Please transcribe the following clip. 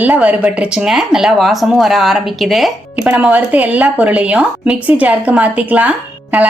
நல்லா வறுபட்டுருச்சுங்க. நல்லா வாசமும் வர ஆரம்பிக்குது. இப்போ நம்ம வறுத்த எல்லா பொருளையும் மிக்சி ஜாருக்கு மாத்திக்கலாம். நல்லா.